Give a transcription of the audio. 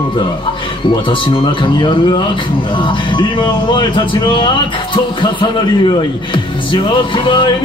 だ。私の中にある悪が今お前たちの悪と重なり合い、邪悪なエネ